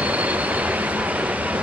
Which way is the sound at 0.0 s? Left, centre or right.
Right.